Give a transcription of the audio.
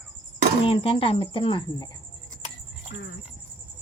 నేను తింటా, మీరు తినమాకండి.